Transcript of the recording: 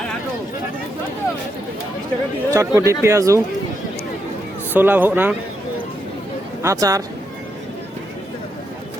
চটপটি, পেঁয়াজু, ছোলা ভোনা, আচার।